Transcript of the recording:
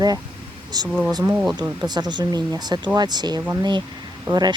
Особливо з молоду, без розуміння ситуації, вони врешті.